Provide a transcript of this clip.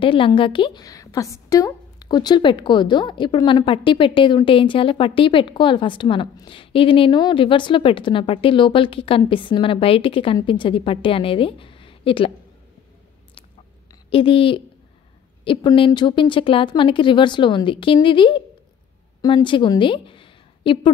లంగాకి first కుచ్చులు పెట్టుకోవద్దు. ఇప్పుడు మనం పట్టీ పెట్టేది ఉంటే ఏం చేయాలి, పట్టీ పెట్టుకోవాలి ఫస్ట్ మనం. ఇది నేను రివర్స్లో పెడుతున్నా, పట్టీ లోపలికి కనిపిస్తుంది, మన బయటికి కనిపించదు పట్టీ అనేది. ఇట్లా ఇది ఇప్పుడు నేను చూపించే క్లాత్ మనకి రివర్స్లో ఉంది, కిందిది మంచిగా ఉంది. ఇప్పుడు.